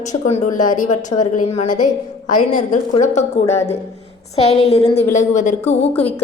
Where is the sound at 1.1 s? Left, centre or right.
Left.